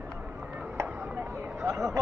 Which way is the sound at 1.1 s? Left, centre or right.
Right.